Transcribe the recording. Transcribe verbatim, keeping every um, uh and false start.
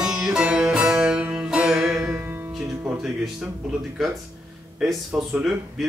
Mi, re, re, re. İkinci portaya geçtim. Burada dikkat. Es, fa, solü bir.